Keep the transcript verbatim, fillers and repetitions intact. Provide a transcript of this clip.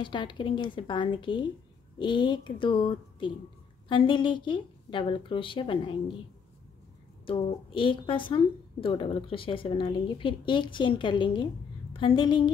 Start करेंगे ऐसे बांध के एक दो तीन फंदे लेके डबल क्रोशिया बनाएंगे। तो एक पास हम दो डबल क्रोशिया ऐसे बना लेंगे, फिर एक चेन कर लेंगे, फंदे लेंगे।